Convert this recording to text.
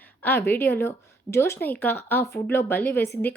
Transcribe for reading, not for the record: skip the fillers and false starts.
ఆ వీడియోలో జ్యోత్స్న ఇక ఆ ఫుడ్లో బల్లి వేసింది.